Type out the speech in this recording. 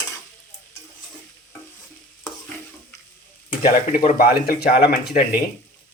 ఈ తెలగపిండి కూర బాలింతలకు చాలా మంచిదండి.